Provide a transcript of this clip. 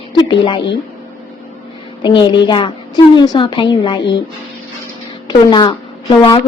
ပစ်ပေးလိုက်၏။သူငယ်လေးကကြည်လင်စွာဖမ်းယူလိုက်၏။ထို့နောက်လက်ဝါး။